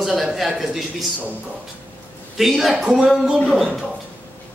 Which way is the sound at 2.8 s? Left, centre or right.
Centre.